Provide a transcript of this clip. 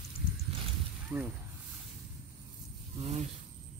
Nice.